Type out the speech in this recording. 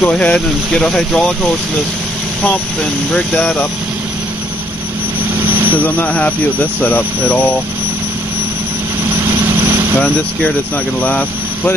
Go ahead and get a hydraulic hose to this pump and rig that up, because I'm not happy with this setup at all. But I'm just scared it's not going to last. But